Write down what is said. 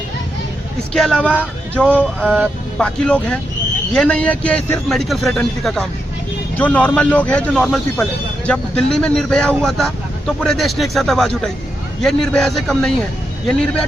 इसके अलावा जो बाकी लोग हैं, ये नहीं है कि ये सिर्फ मेडिकल फ्रेटर्निटी का काम है। जो नॉर्मल लोग हैं, जो नॉर्मल पीपल है, जब दिल्ली में निर्भया हुआ था तो पूरे देश ने एक साथ आवाज़ उठाई थी। ये निर्भया से कम नहीं है। ये निर्भया।